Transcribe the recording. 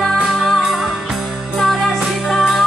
流した。